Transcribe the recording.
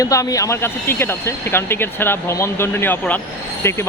কিন্তু আমার কাছে টিকিট আছে, কারণ টিকিট ছাড়া ভ্রমণ দণ্ডনীয় অপরাধ। দেখতে।